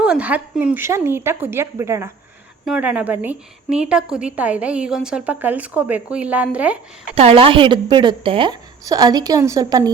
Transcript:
ಒಂದು 10 ನಿಮಿಷ ನೀಟಾಗಿ ಕುದಿಯೋಕ್ಕೆ ಬಿಡೋಣ. ನೋಡೋಣ ಬನ್ನಿ, ನೀಟಾಗಿ ಕುದೀತಾ ಇದೆ. ಈಗ ಒಂದು ಸ್ವಲ್ಪ ಕಲಿಸ್ಕೋಬೇಕು, ಇಲ್ಲಾಂದರೆ ತಳ ಹಿಡಿದ್ಬಿಡುತ್ತೆ. ಸೊ ಅದಕ್ಕೆ ಒಂದು ಸ್ವಲ್ಪ.